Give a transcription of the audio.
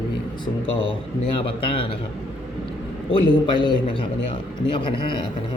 ซุ้มกอเนื้ออาบาก้านะครับ โอ้ยลืมไปเลยนะครับ อันนี้เอา1,500 1,500